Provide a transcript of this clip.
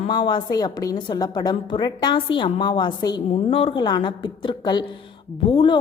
அமாவாசை அப்படின்னு சொல்லப்படும் புரட்டாசி அமாவாசை முன்னோர்களான பித்ருக்கள்.